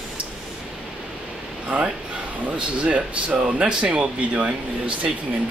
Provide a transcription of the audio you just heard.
Alright, well, this is it. So next thing we'll be doing is taking and